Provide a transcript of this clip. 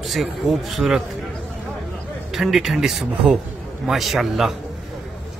से खूबसूरत ठंडी ठंडी सुबह माशाअल्लाह।